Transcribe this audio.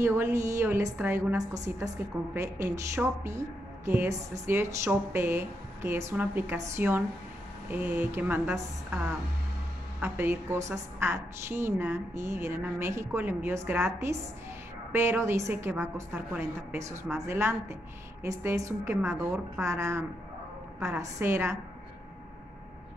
Oli, hoy les traigo unas cositas que compré en Shopee, que es, se escribe Shopee, que es una aplicación que mandas a pedir cosas a China y vienen a México. El envío es gratis, pero dice que va a costar 40 pesos más adelante. Este es un quemador para cera.